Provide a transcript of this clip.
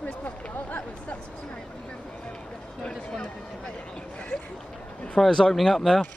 Freya's opening up now.